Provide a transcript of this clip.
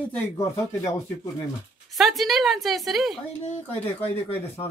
चाहिँ गर्छ त्यसले औँसी पूर्णिमा। साँच्ची नै लान्छ यसरी? कहिले कहिले कहिले कहिले।